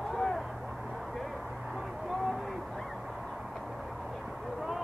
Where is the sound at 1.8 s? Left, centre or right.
Centre.